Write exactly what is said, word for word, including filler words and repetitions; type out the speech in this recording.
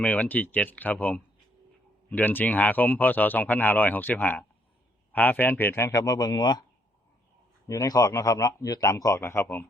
มื้อวันที่เจ็ดครับผม เดือนสิงหาคมพศสองพันห้าร้อยหกสิบห้า พาแฟนเพจแฟนคลับมาเบิ่งงัว อยู่ในคอกเนาะครับเนาะอยู่ตามคอกนะครับผม